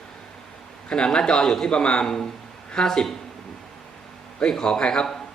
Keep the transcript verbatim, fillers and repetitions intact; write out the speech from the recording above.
ขนาดหน้าจออยู่ที่ประมาณ ห้าสิบ เอ้ยขออภัยครับ